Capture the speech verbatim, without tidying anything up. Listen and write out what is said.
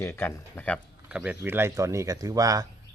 จอกันนะครับกับเอ็ดวิไลตอนนี้ก็ถือว่า